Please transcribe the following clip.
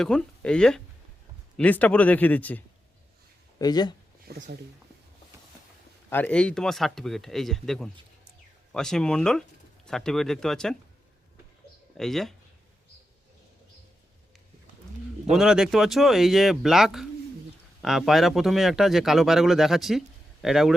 দেখুন, এই যে লিস্টটা পুরো দেখিয়ে দিচ্ছি, এই যে আর এই তোমার সার্টিফিকেট, এই যে দেখুন অসীম মণ্ডল সার্টিফিকেট দেখতে পাচ্ছেন। এই যে বন্ধুরা দেখতে পাচ্ছ, এই যে ব্ল্যাক পায়রা, প্রথমে একটা যে কালো পায়রাগুলো দেখাচ্ছি, এটা উড়ে।